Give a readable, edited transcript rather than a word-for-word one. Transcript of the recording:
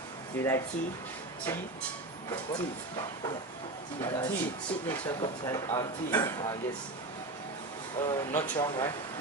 Do you like tea? Tea? What? Tea. Yeah. Tea. Signature cocktail. Tea. Yes. Not strong, right?